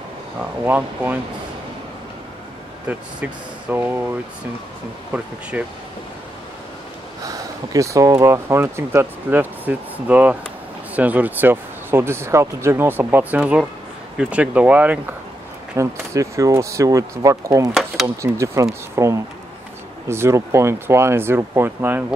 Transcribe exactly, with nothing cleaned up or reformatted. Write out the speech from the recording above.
Uh, one point three six, so it's in, in perfect shape. Okay, so the only thing that's left is the sensor itself. So this is how to diagnose a bad sensor. You check the wiring, and if you see with vacuum something different from zero point one and zero point nine.